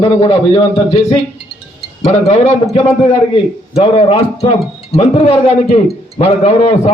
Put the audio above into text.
అందరూ కూడా విజయవంతం చేసి మన గౌరవ ముఖ్యమంత్రి గారికి, గౌరవ రాష్ట్ర మంత్రివర్గానికి, మన గౌరవ.